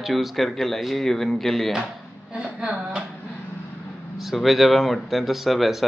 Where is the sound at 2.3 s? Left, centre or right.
Centre.